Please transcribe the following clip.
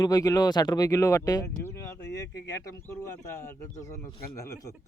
रुपये किलो, 60 रुपये किलो वाटते. घेऊन येऊ आता, एक एक ॲटम करू आता, जसं जसं नुकसान झालं तसं.